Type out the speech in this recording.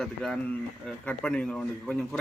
அதுக்கு கட் பண்ணுவீங்க உங்களுக்கு கொஞ்சம்.